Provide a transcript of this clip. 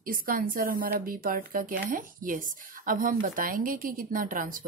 इसका आंसर हमारा B part का क्या है, यस। अब हम बताएंगे कि कितना ट्रांसफर।